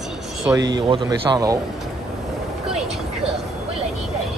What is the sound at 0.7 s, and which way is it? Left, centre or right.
Speech, centre.